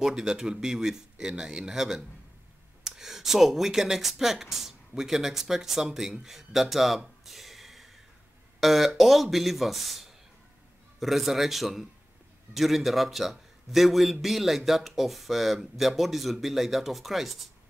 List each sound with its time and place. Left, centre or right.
0.0 s speech: centre
7.2 s a sound: centre
8.5 s speech: centre